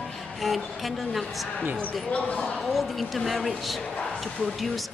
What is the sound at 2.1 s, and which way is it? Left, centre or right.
Speech, left.